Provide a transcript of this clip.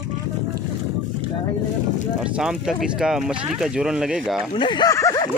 और शाम तक इसका मछली का जोरन लगेगा।